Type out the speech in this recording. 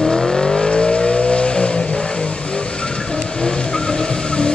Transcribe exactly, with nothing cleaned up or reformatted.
(no speech)